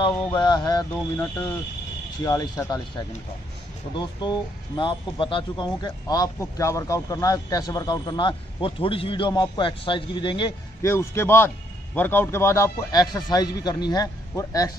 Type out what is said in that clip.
वो गया है 2 मिनट 46-47 सेकंड का। तो दोस्तों मैं आपको बता चुका हूं कि आपको क्या वर्कआउट करना है, कैसे वर्कआउट करना है, और थोड़ी सी वीडियो हम आपको एक्सरसाइज की भी देंगे कि उसके बाद वर्कआउट के बाद आपको एक्सरसाइज भी करनी है और।